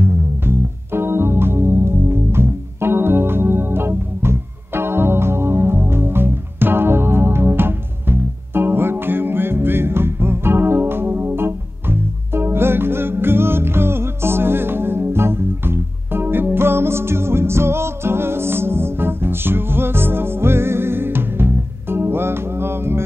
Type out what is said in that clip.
Why can't we be humble? Like the good Lord said, He promised to exalt us and show us the way. Why are